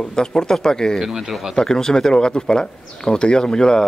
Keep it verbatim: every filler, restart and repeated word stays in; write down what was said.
Das portas para que, Que non entre os gatos. Para que non se meteran los gatos para lá. Cuando te ibas a lo mejor.